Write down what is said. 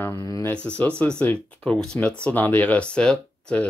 Mais c'est ça, tu peux aussi mettre ça dans des recettes.